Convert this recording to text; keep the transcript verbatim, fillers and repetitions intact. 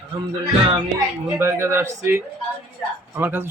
আলহামদুলিল্লাহ, আমি মোহন ভাইয়ের কাছে আসছি। আমার কাছে।